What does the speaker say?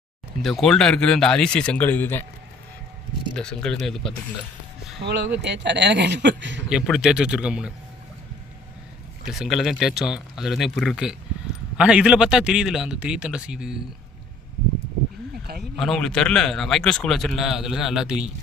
இந்த கோல்டாக இருக்கிறது இந்த அதிசய செங்கல் இதுதான். இந்த செங்கல் தான் இது, பார்த்துக்குங்க. இவ்வளவுக்கு தேய்ச்சி அடையாளம் கண்டு எப்படி தேய்ச்சி வச்சுருக்கோம்னு. இந்த செங்கலை தான் தேய்ச்சோம், அதில் தான் இப்படி இருக்குது. ஆனால் இதில் பார்த்தா தெரியுதுல்ல அந்த திரித்தண்டை செய்து. ஆனால் உங்களுக்கு தெரில, நான் மைக்ரோஸ்கோப்பில் வச்சிருந்தேன், அதில் தான் நல்லா தெரியும்.